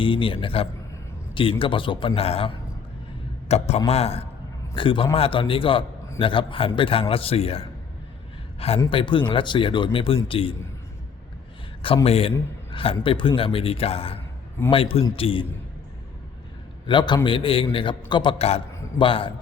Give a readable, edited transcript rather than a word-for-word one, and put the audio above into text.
เนี่ยนะครับ จีนก็ประสบปัญหา กับพม่า คือพม่าตอนนี้ก็นะครับหันไปทางรัสเซีย หันไปพึ่งรัสเซียโดยไม่พึ่งจีน เขมรหันไปพึ่งอเมริกาไม่พึ่งจีน แล้วเขมรเองเนี่ยครับก็ประกาศว่า